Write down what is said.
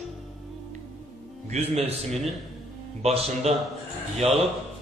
Güz mevsiminin başında yağıp.